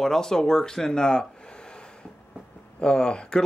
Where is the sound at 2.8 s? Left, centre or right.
Centre.